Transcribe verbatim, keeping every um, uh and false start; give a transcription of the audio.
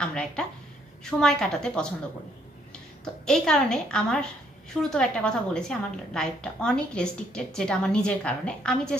আমরা একটা সময় কাটাতে পছন্দ করি। তো এই কারণে আমার শুরুতেও একটা কথা বলেছি, আমার লাইফটা অনেক রেস্ট্রিক্টেড, যেটা আমার নিজের কারণে। আমি।